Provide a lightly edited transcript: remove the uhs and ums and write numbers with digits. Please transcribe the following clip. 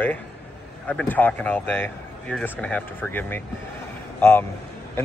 I've been talking all day. You're just gonna have to forgive me. And